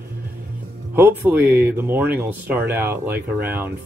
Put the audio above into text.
Hopefully the morning will start out like around